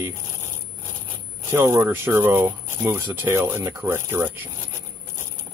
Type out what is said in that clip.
Tail rotor servo moves the tail in the correct direction.